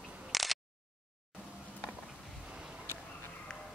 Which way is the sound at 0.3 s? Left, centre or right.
Centre.